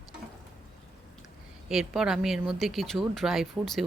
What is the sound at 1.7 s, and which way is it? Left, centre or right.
Speech, centre.